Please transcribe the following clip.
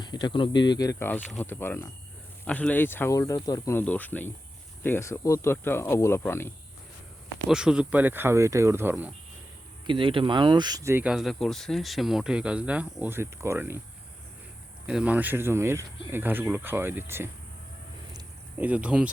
এটা কোনো বিবেকের কাজ হতে পারে না। আসলে এই ছাগলটা তো আর কোনো দোষ নেই, ঠিক আছে, ও তো একটা অবলা প্রাণী, ও সুযোগ পাইলে খাবে, এটাই ওর ধর্ম। কিন্তু এটা মানুষ যেই কাজটা করছে সে মোটেই ওই কাজটা উচিত করেনি। এই যে মানুষের জমির এই ঘাসগুলো খাওয়াই দিচ্ছে, এই যে ধুমচা।